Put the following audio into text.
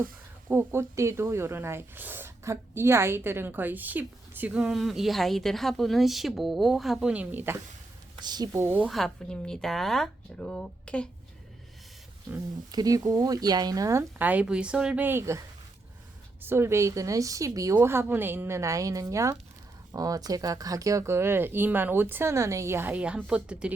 크고 꽃대도 요런 아이. 이 아이들은 거의 10, 지금 이 아이들 화분은 15호 화분입니다. 15호 화분입니다. 이렇게. 그리고 이 아이는 IV 솔베이그. 솔베이그는 12호 화분에 있는 아이는요. 제가 가격을 25,000원에 이 아이 한 포트.